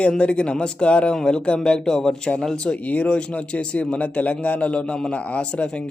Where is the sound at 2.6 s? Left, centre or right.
Left.